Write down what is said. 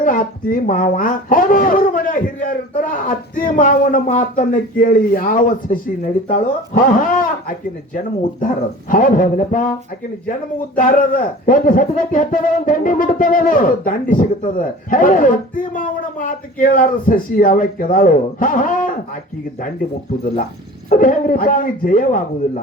ಅತ್ತಿ ಮಾವ. ಹೌದು. ಇವ್ರ ಮನ್ಯಾಗ ಹಿರಿಯರು ಇರ್ತಾರ. ಅತ್ತಿ ಮಾವನ ಮಾತನ್ನ ಕೇಳಿ ಯಾವ ಸಸಿ ನಡೀತಾಳೋ ಹಾ ಹಾ ಆಕಿನ ಜನ್ಮ ಉದ್ಧಾರ ಅದ. ಹೌದ್ ಹೌದಲ್ಲಪ್ಪ. ಆಕಿನ ಜನ್ಮ ಉದ್ಧಾರ ಅದ. ಒಂದು ಸದ್ಗತಿ ಹತ್ತದ, ಒಂದು ದಂಡಿ ಮುಟ್ಟುತ್ತದ ಅದು. ಒಂದು ದಂಡಿ ಸಿಗುತ್ತದ. ಹೌದು. ಅತ್ತಿ ಮಾವನ ಮಾತು ಕೇಳಾರ ಸಸಿ ಯಾವ ಕೆದಾಳು ಹಾ ಹಾ ಆಕಿಗೆ ದಂಡಿ ಮುಟ್ಟುದಿಲ್ಲ. ಅದು ಹೆಂಗ್ರಿಪ್ಪ? ಆಕಿಗೆ ಜಯವಾಗುವುದಿಲ್ಲ.